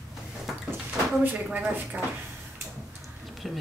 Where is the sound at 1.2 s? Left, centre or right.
Right.